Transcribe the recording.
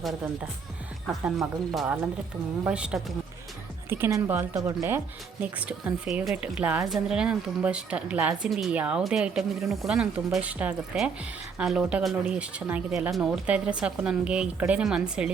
ಅಂತ. ಮತ್ತು ನನ್ನ ಮಗಂಗೆ ಬಾಲ್ ಅಂದರೆ ತುಂಬ ಇಷ್ಟ, ತುಂಬ. ಅದಕ್ಕೆ ನಾನು ಬಾಲ್ ತೊಗೊಂಡೆ. ನೆಕ್ಸ್ಟ್ ನನ್ನ ಫೇವ್ರೆಟ್ ಗ್ಲಾಸ್ ಅಂದ್ರೇ ನಂಗೆ ತುಂಬ ಇಷ್ಟ. ಗ್ಲಾಸಿಂದ ಯಾವುದೇ ಐಟಮ್ ಇದ್ರೂ ಕೂಡ ನಂಗೆ ತುಂಬ ಇಷ್ಟ ಆಗುತ್ತೆ. ಆ ಲೋಟಗಳು ನೋಡಿ ಎಷ್ಟು ಚೆನ್ನಾಗಿದೆ ಎಲ್ಲ. ನೋಡ್ತಾ ಇದ್ದರೆ ಸಾಕು, ನನಗೆ ಈ ಕಡೆನೇ ಮನಸ್ಸು.